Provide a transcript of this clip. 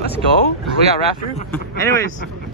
Let's go. We got Rafter. Anyways.